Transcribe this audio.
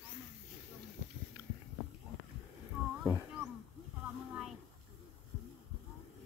โอ้